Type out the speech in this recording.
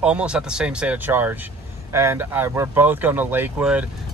Almost at the same state of charge. And we're both going to Lakewood.